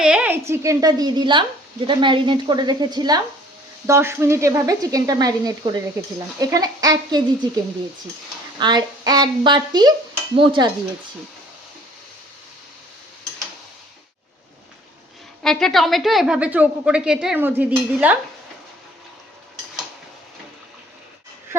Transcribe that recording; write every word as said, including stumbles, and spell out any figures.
এই চিকেনটা দিয়ে দিলাম, যেটা ম্যারিনেট করে রেখেছিলাম। দশ মিনিট এভাবে চিকেনটা ম্যারিনেট করে রেখেছিলাম। এখানে এক কেজি চিকেন দিয়েছি আর এক বাটি মোচা দিয়েছি। একটা টমেটো এভাবে চৌকো করে কেটে এর মধ্যে দিয়ে দিলাম।